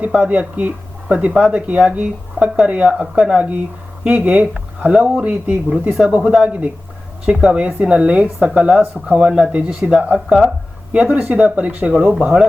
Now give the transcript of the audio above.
ಪ್ರತಿಪಾದಕಿಯಾಗಿ, ಅಕ್ಕರೆಯ ಅಕ್ಕನಾಗಿ, ಹೀಗೆ ಹಲವು ರೀತಿ ಗುರುತಿಸಬಹುದಾಗಿದೆ. ಚಿಕ್ಕ ವಯಸ್ಸಿನಲ್ಲೇ ಸಕಲ ಸುಖವನ್ನು ತ್ಯಜಿಸಿದ ಅಕ್ಕ ಎದುರಿಸಿದ ಪರೀಕ್ಷೆಗಳು ಬಹಳ.